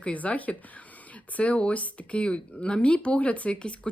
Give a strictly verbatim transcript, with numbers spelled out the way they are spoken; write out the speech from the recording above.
Захід. Це ось такий, на мій погляд, це якийсь.